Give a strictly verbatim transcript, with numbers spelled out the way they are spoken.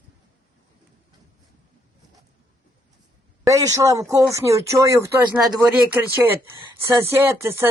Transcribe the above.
Вийшла в кухню, чую, хтось на дворі кричить: "Сосед, сосед".